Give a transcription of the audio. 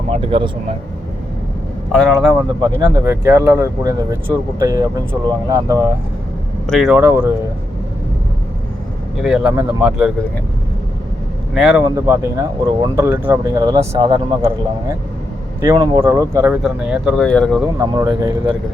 மாட்டுக்காரர் சொன்னாங்க. அதனால தான் வந்து பார்த்திங்கன்னா அந்த கேரளாவில் இருக்கக்கூடிய அந்த வெச்சூர் குட்டை அப்படின்னு சொல்லுவாங்களே, அந்த ப்ரீடோட ஒரு இது எல்லாமே இந்த மாட்டில் இருக்குதுங்க. நேரம் வந்து பார்த்திங்கன்னா ஒரு 1.5 லிட்டர் அப்படிங்கிறதெல்லாம் சாதாரணமாக கறக்கலாமுங்க. தீவனம் போடுற அளவுக்கு கறவை திறனை ஏற்றுறதும் இறக்குறதும் நம்மளுடைய கையில் தான் இருக்குது.